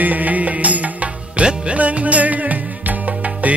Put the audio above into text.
രത്നങ്ങൾ.